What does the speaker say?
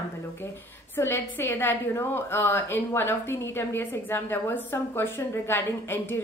Okay, so let's say that, you know, in one of the NEET MDS exam there was some question regarding anti.